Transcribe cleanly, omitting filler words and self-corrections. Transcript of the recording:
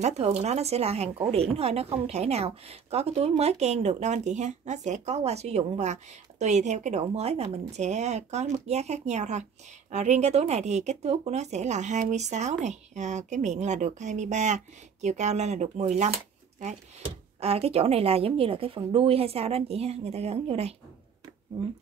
Nó thường nó sẽ là hàng cổ điển thôi, nó không thể nào có cái túi mới keng được đâu anh chị ha. Nó sẽ có qua sử dụng và tùy theo cái độ mới mà mình sẽ có mức giá khác nhau thôi. Riêng cái túi này thì kích thước của nó sẽ là 26 này, cái miệng là được 23, chiều cao lên là được 15. Đấy. Cái chỗ này là giống như là cái phần đuôi hay sao đó anh chị ha, người ta gắn vô đây. Ừ.